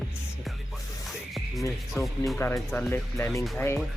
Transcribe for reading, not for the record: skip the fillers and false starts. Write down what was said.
मेसचं ओपनिंग करायचं चाललंय, प्लॅनिंग आहे.